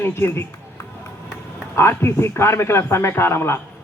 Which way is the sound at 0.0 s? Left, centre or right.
Left.